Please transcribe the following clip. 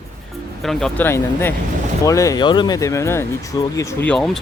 그런 게 없잖아 있는데, 원래 여름에 되면은 이 여기 줄이 엄청.